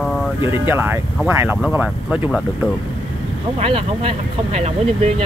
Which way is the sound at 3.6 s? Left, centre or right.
Right.